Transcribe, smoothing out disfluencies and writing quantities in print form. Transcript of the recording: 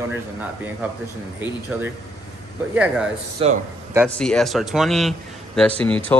Owners and not be in competition and hate each other. But yeah, guys, so that's the SR20. That's the new tow